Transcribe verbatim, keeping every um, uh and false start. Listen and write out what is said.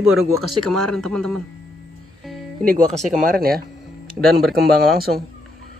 Baru gua kasih kemarin teman-teman. Ini gua kasih kemarin ya, dan berkembang langsung.